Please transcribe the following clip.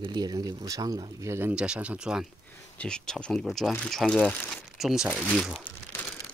个猎人给误伤了。有些人你在山上钻，这草丛里边钻，你穿个棕色的衣服。